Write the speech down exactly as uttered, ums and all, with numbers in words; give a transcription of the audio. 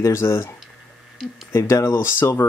There's a, they've done a little silver.